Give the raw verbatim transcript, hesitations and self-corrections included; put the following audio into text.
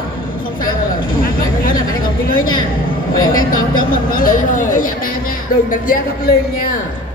Không sao rồi. Bạn nhớ là bạn còn chiến lý nha. Bạn đang còn cho mình đó là chiến lý giảm đam nha. Đừng đánh giá thấp Liên nha.